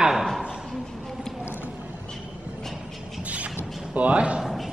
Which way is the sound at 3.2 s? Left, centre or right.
Right.